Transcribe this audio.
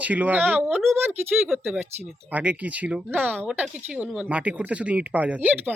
ছিল না, আগে? অনুমান কিছুই করতে পারছি না তো। আগে কি ছিল? না, ওটা কিছুই অনুমান মাটি খুঁড়তে শুধু ইট পাওয়া যাচ্ছে। ইট।